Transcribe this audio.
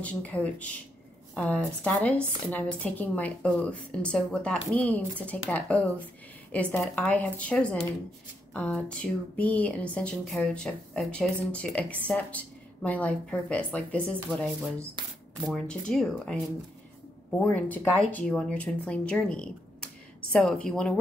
Coach status, and I was taking my oath. And so what that means to take that oath is that I have chosen to be an ascension coach. I've chosen to accept my life purpose. Like, this is what I was born to do. I am born to guide you on your twin flame journey. So if you want to